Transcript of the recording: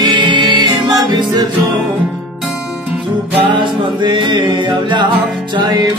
Man bisterďom, tu paš mande avľal, čaj.